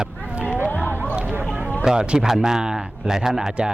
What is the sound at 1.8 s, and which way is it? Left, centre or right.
A man's voice, centre.